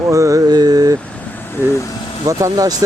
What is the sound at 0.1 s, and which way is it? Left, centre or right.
Mantra, right.